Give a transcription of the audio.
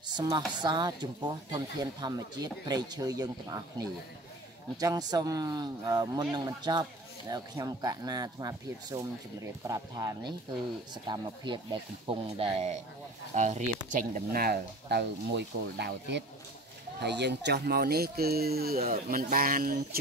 ស្មោះសរចំពោះធនធានធម្មជាតិព្រៃឈើយើងទាំងអស់គ្នា។ អញ្ចឹងសូមមុននឹងបញ្ចប់ ខ្ញុំកណាអាត្មាភាពសូមជម្រាបប្រាប់ថា នេះគឺសកម្មភាពដែលកំពុងតែរៀបចេញដំណើរទៅមួយគោលដៅទៀត ហើយយើងចុះមកនេះគឺមិនបាន។